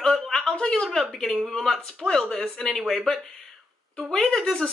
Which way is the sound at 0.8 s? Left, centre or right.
Centre.